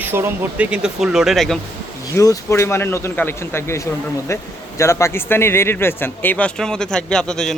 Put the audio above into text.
Showroom ভর্তি কিন্তু ফুল লোডের একদম হিউজ পরিমাণের নতুন কালেকশন থাকবে এই শোরুমটার মধ্যে। যারা পাকিস্তানি রেডি ড্রেস চান, এই পাঁচটার মধ্যে থাকবে আপনাদের জন্য।